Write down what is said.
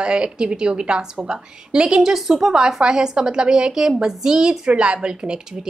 Activity होगी, task होगा। लेकिन जो सुपर वाईफाई है, इसका मतलब ये है कि मज़ीद रिलायबल कनेक्टिविटी।